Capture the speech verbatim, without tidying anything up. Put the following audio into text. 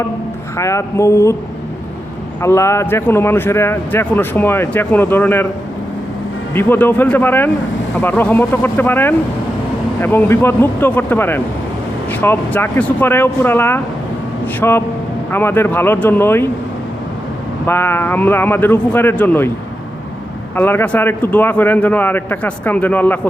হায়াত মউত, আল্লাহ যে কোনো মানুষের যে কোনো সময় যে কোনো ধরনের বিপদেও ফেলতে পারেন, আবার রহমতও করতে পারেন এবং বিপদ মুক্তও করতে পারেন। সব যা কিছু করে উপরালা সব আমাদের ভালোর জন্যই বা আমরা আমাদের উপকারের জন্যই। আল্লাহর কাছে আর একটু দোয়া করেন যেন আর একটা কাজ কাম যেন আল্লাহ।